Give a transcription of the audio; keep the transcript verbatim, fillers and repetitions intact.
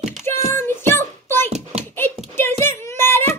Strong is your fight. It doesn't matter.